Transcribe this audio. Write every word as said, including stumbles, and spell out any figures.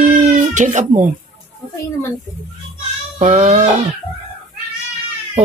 Check up mo? Okay naman po. Ah.